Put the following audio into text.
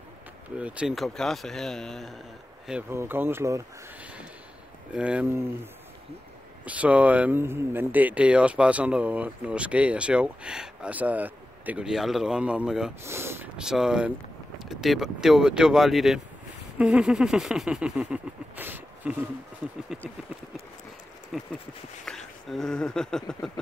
Til en kop kaffe her på Kongeslottet. Men det er også bare sådan noget skæg og sjov. Altså, det kunne de aldrig drømme om at gøre. Så det var bare lige det.